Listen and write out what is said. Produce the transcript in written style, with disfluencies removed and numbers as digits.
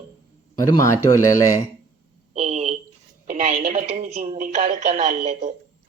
ഒരു മാറ്റവും ഇല്ല അല്ലേ? ഏയ്, പിന്നെ അതിനെ പറ്റി ചിന്തിക്കാതിരിക്കാൻ നല്ലത്.